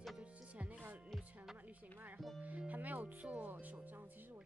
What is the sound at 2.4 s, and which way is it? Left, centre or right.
Speech, right.